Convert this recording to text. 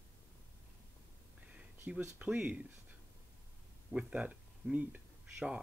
He was pleased with that neat shot.